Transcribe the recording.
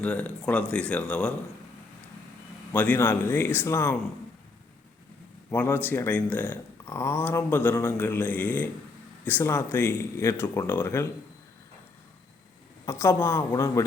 என்ற குலத்தை சேர்ந்தவர். மதீனாவிலே இஸ்லாம் வளர்ச்சி அடைந்த ஆரம்ப தருணங்களிலேயே இஸ்லாத்தை ஏற்றுக்கொண்டவர்கள். அக்கபா உடன்படிக்கை.